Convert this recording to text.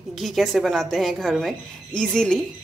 घी कैसे बनाते हैं घर में इजीली।